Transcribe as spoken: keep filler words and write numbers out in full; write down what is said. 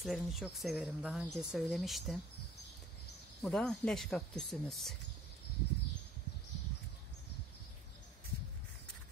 Çok severim. Daha önce söylemiştim. Bu da leş kaktüsümüz.